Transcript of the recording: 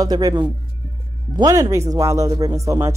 The ribbon. One of the reasons why I love the ribbon so much.